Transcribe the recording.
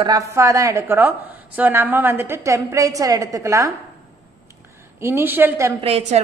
ரஃப்பாக தான் எடுக்கிறோம். ஸோ நம்ம வந்துட்டு டெம்பரேச்சர் எடுத்துக்கலாம். Initial temperature.